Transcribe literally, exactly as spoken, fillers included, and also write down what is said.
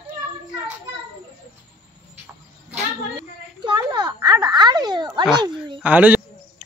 চলো আর আর অনেক দূরে। আরো।